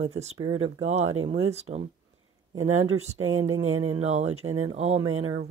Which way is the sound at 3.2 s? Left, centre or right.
Right.